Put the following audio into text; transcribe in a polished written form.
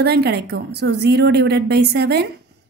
தான் கிடைக்கும். So 0 divided by 7.